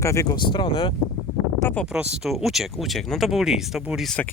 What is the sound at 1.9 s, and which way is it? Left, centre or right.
Speech, centre.